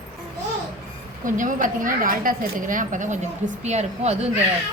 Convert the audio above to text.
கொஞ்சமாக பார்த்தீங்கன்னா டால்ட்டா சேர்த்துக்கிறேன். அப்போ தான் கொஞ்சம் கிறிஸ்பியாக இருக்கும். அதுவும் இந்த